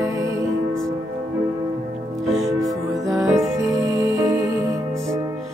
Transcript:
For the things.